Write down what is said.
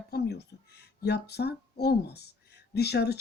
Yapamıyorsun. Yapsan olmaz. Dışarı.